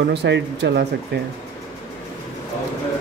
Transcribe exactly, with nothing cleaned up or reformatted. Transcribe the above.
दोनों साइड चला सकते हैं।